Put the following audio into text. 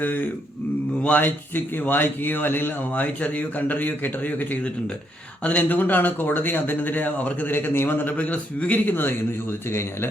വായിക്കുകയോ അല്ലെങ്കിൽ വായിച്ചറിയോ കണ്ടറിയോ കേട്ടറിയോ ഒക്കെ ചെയ്തിട്ടുണ്ട്. അതിനെന്തുകൊണ്ടാണ് കോടതി അതിനെതിരെ അവർക്കെതിരെയൊക്കെ നിയമ നടപടികൾ സ്വീകരിക്കുന്നത് എന്ന് ചോദിച്ചു കഴിഞ്ഞാൽ,